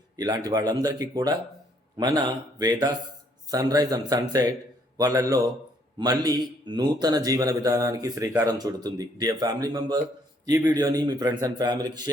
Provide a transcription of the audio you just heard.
ఇలాంటి వాళ్ళందరికీ కూడా మన Vedas sun rise and sunset వాళ్ళల్లో మళ్ళీ నూతన జీవన విధానానికి శ్రీకారం చుడుతుంది. Dear family members, ఈ వీడియోని మీ ఫ్రెండ్స్ అండ్ ఫ్యామిలీకి షేర్.